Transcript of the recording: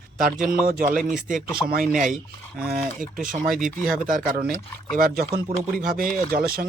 তার জন্য জলে মিশতে একটু সময় নেয়, একটু সময় দিতেই হবে তার কারণে। এবার যখন পুরোপুরিভাবে জলের সঙ্গে।